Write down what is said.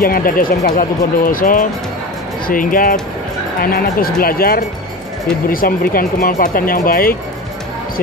Yang ada di SMK 1 Bondowoso, sehingga anak-anak terus belajar, bisa memberikan kemanfaatan yang baik.